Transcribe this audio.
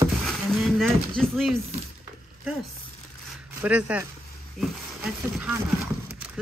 And then that just leaves this. What is that? The Esatana.